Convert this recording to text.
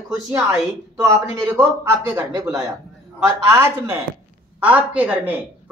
खुशियां आई तो आपने मेरे को आपके घर में बुलाया और आज मैं आपके घर में।